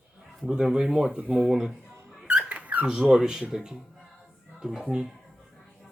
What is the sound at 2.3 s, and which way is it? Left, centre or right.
Squeak, right.